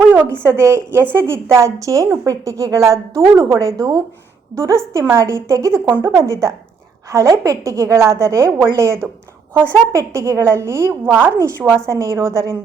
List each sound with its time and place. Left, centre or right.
0.0 s a sound: right
0.3 s a woman's voice: right
11.0 s a woman's voice: right
11.3 s a woman's voice: right